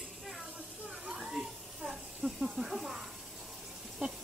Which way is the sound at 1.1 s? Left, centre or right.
Centre.